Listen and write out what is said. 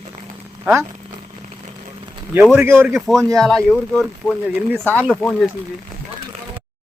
ఆ? ఎవరికెవరికి ఫోన్ చేయాలా? ఎవరికెవరికి ఫోన్ చేయాలి? ఎన్నిసార్లు ఫోన్ చేసింది?